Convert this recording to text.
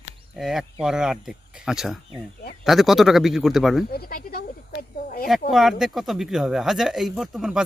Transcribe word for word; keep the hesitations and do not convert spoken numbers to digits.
এক পোয়ার অর্ধেক। আচ্ছা, হ্যাঁ। তাতে কত টাকা বিক্রি করতে পারবেন? এক পোয়া অর্ধেক কত বিক্রি হবে? হাজার এই বর্তমান।